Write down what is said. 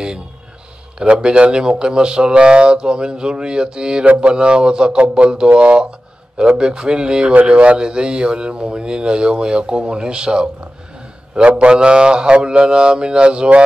رب اجعلني مقيم الصلاة ومن ذريتي ربنا وتقبل دعاء۔ رب اغفر لي ولوالدي وللمؤمنين يوم يقوم الحساب۔ ربنا هب لنا من أزواجنا۔